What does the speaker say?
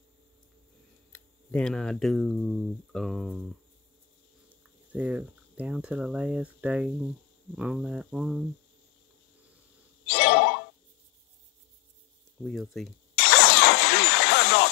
Then I do, down to the last day on that one. We'll see. You cannot.